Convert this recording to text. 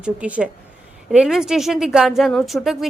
ચૂકી છે. રેલવે સ્ટેશનથી ગાંજાનો છૂટક.